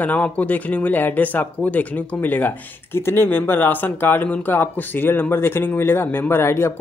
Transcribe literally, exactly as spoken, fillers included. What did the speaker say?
नाम आपको देखने को मिलेगा, एड्रेस आपको देखने को मिलेगा, कितने member ration card में उनका आपको सीरियल नंबर देखने को मिलेगा, मेंबर आईडी आपको।